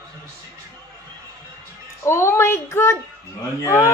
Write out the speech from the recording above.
Oh my God! Onion.